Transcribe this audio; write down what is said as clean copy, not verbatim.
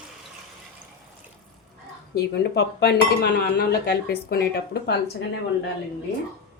ఇదిగోండి పప్పు అనేది మనం అన్నంలో కలిపేసుకునేటప్పుడు పలచగానే ఉండాలండి.